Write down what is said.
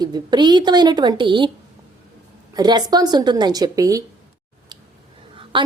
విపరీతమైనటువంటి రెస్పాన్స్ ఉంటుందని చెప్పి.